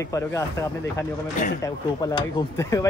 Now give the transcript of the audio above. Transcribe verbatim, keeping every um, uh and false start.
देख पा रहे हो कि आज तक आपने देखा नहीं होगा मैं ऐसे टोपा लगा के घूमते हुए।